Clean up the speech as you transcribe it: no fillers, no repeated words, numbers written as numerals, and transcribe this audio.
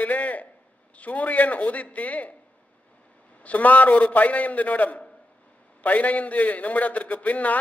சூரியன் உதித்து சுமார் ஒரு 15 நிமிடத்திற்கு பின்னால்.